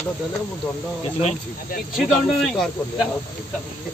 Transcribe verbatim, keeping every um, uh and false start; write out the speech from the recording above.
ଦେଲେ ମୁଁ ଦଣ୍ଡ ନେଉଛି। କିଛି ଦଣ୍ଡ ନାହିଁ। ସ୍ୱୀକାର କଲି। ଆଉ।